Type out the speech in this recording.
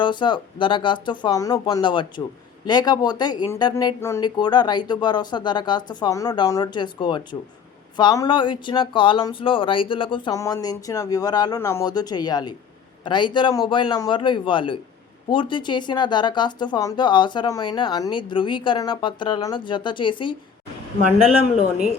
భరోసా దరఖాస్తు ఫామ్ను పొందవచ్చు. లేకపోతే ఇంటర్నెట్ నుండి కూడా రైతు భరోసా దరఖాస్తు ఫామ్ను డౌన్లోడ్ చేసుకోవచ్చు. ఫామ్లో ఇచ్చిన కాలమ్స్లో రైతులకు సంబంధించిన వివరాలు నమోదు చేయాలి. రైతుల మొబైల్ నంబర్లు ఇవ్వాలి. పూర్తి చేసిన దరఖాస్తు ఫామ్తో అవసరమైన అన్ని ధృవీకరణ పత్రాలను జతచేసి మండలంలోని.